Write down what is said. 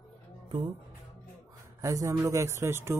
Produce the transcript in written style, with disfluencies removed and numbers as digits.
2, ऐसे हम लोग x raise to.